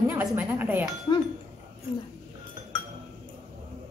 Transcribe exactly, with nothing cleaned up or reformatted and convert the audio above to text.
Ini nggak sih mainan ada ya? Hmm.